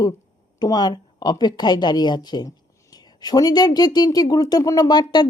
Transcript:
তোমার অপেক্ষায় দাঁড়িয়ে আছে। শনিদেব যে তিনটি গুরুত্বপূর্ণ বার্তা।